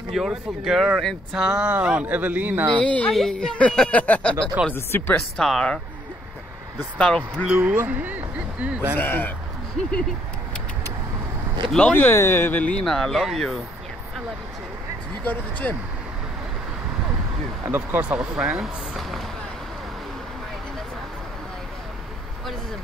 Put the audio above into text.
Beautiful girl in town, Evelina. Me. And of course the superstar, the star of Blue. What's up? Love you, Evelina. I love you. Yes, I love you too. Do you go to the gym? And of course our friends. What is this?